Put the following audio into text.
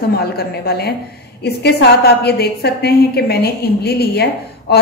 इस्तेमाल करने वाले हैं। इसके साथ आप ये देख सकते हैं कि मैंने इमली ली है और।